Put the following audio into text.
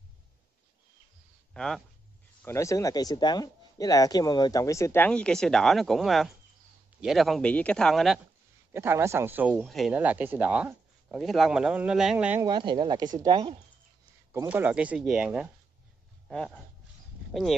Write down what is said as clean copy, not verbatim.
Đó. Còn đối xứng là cây sưa trắng. Với là khi mọi người trồng cây sưa trắng với cây sưa đỏ nó cũng dễ được phân biệt với cái thân đó. Cái thân nó sần sù thì nó là cây sưa đỏ, còn cái thân mà nó láng láng quá thì nó là cây sưa trắng. Cũng có loại cây sưa vàng nữa. Đó. Có nhiều.